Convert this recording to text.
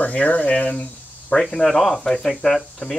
Here and breaking that off, I think that to me